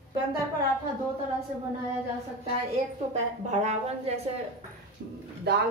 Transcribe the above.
चुकंदर पराठा दो तरह से बनाया जा सकता है। एक तो भरावन जैसे दाल।